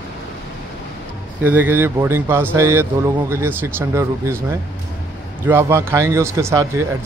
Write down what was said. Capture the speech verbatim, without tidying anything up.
ये देखिए जी, boarding pass है ये दो लोगों के लिए six hundred rupees में। जो आप वहाँ खाएंगे उसके साथ ये।